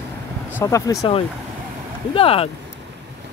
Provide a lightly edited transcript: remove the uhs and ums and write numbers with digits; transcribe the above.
Solta a aflição aí. Cuidado.